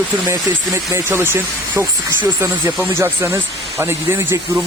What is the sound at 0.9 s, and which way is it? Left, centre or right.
Speech, right.